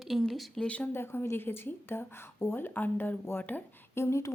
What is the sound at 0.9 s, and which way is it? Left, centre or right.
Speech, left.